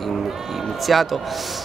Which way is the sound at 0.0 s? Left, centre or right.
Centre.